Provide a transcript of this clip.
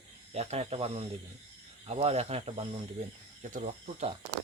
এখানে একটা বান্ধন দেবেন, আবার এখানে একটা বান্ধন দেবেন, যাতে রক্তটা।